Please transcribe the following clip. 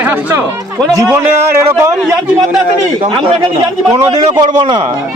জীবনে আর এরকম কোনোদিনও করবো না।